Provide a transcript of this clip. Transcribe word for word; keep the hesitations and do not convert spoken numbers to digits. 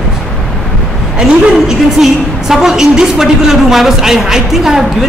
And even you can see, suppose in this particular room, I was, I, I think I have given.